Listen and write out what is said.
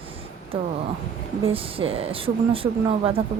তো বেশ শুকনো শুকনো বাঁধাকপি।